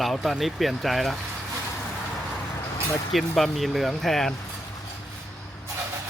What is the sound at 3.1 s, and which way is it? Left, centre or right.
Speech, centre.